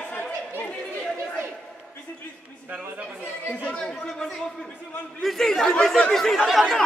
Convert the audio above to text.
पीछे इधर, पीछे पीछे इधर।